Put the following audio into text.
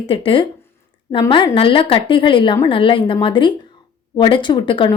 சேர்த்துட்டு நம்ம நல்லா கட்டிகள் இல்லாமல் நல்லா இந்த மாதிரி உடச்சி விட்டுக்கணும்.